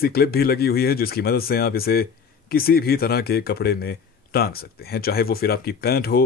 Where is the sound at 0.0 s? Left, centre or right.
Left.